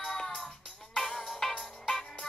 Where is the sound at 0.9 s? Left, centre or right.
Centre.